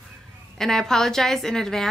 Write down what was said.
And I apologize in advance.